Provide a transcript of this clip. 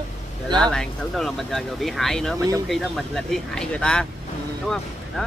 Rồi la làng tưởng đâu là mình là người bị hại nữa, mà trong khi đó mình là bị hại người ta, đúng không? Đó.